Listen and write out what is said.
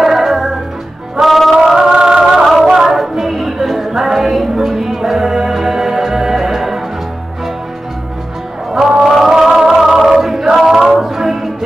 Oh, what needless pain we bear. Oh, because we